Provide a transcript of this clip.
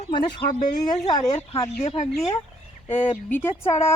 মানে সব বেরিয়ে গেছে। আর এর ফাঁক দিয়ে ফাঁক দিয়ে বিটের চারা।